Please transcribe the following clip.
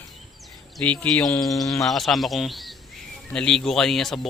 Ricky yung mga kasama kong naligo kanina sa.